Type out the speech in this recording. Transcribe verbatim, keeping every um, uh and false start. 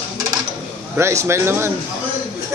Bri, smile naman.